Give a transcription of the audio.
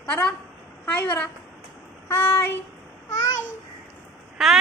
പറ, ഹായ് പറ, ഹായ്.